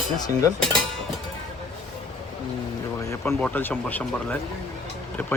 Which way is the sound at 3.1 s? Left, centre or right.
Centre.